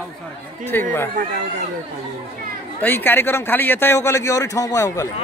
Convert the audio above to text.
ठीक बा। तो ई कार्यक्रम खाली एतै होकल कि और ठाउँ में होकल?